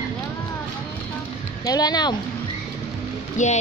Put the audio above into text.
Leo lên không? Về.